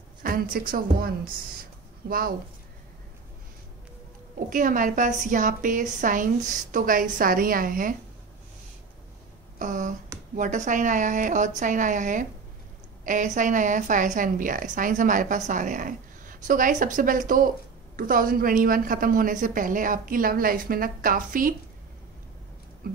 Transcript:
And Six of Wands. Wow. Okay, हमारे पास यहाँ पे साइंस तो गाइस सारे ही आए हैं। वाटर साइन आया है, अर्थ साइन आया है, एयर साइन आया है, फायर साइन भी आया है। साइंस हमारे पास सारे आए हैं। सो गाइस, सबसे पहले तो 2021 ख़त्म होने से पहले आपकी लव लाइफ में ना काफ़ी।